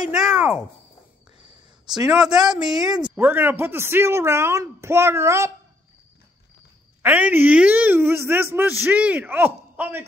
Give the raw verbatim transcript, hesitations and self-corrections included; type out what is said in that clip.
Now. So you know what that means? We're gonna put the seal around, plug her up, and use this machine. Oh, I'm